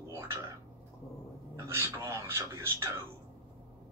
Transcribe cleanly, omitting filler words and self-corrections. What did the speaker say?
Water, and the strong shall be as tow.